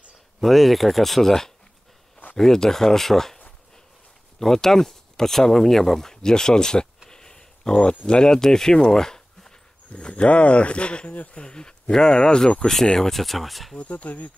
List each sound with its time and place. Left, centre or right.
0.4 s speech: centre
4.4 s speech: centre
7.1 s a sound: centre
8.1 s speech: centre
9.9 s speech: left; by 13.7 s centre
13.7 s speech: left